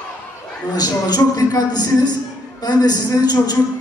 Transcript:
Maşallah çok dikkatlisiniz. Ben de sizleri çok çok